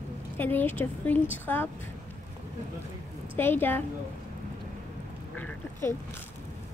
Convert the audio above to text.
Ten eerste vriendschap. Tweede. Oké.